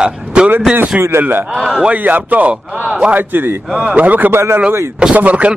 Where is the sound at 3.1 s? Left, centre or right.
Right.